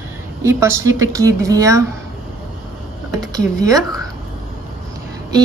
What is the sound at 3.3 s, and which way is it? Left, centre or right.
Speech, centre.